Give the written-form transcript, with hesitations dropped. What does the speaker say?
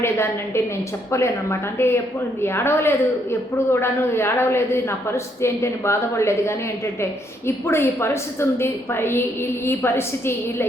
దాన్ని అంటే నేను చెప్పలేను అనమాట. అంటే ఎప్పుడు ఏడవలేదు, ఎప్పుడు కూడాను ఏడవలేదు, నా పరిస్థితి ఏంటి అని బాధపడలేదు. కానీ ఏంటంటే ఇప్పుడు ఈ పరిస్థితి ఉంది, ఈ పరిస్థితి.